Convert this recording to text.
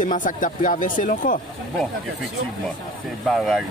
Masak t ap travèse l ankò. Bon, efektivman, se baraj.